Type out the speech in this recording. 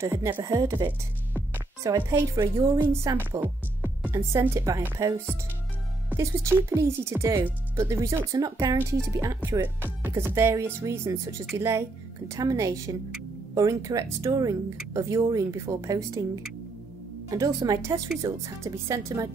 Had never heard of it. So I paid for a urine sample and sent it via post. This was cheap and easy to do, but the results are not guaranteed to be accurate because of various reasons such as delay, contamination, or incorrect storing of urine before posting. And also my test results had to be sent to my